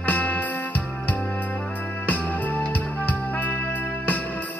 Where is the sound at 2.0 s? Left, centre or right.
Left.